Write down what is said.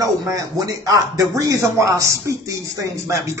Know, man, the reason why I speak these things, man, because